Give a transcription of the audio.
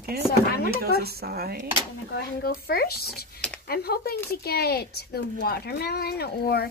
So I'm gonna go aside. I'm gonna go ahead and go first. I'm hoping to get the watermelon or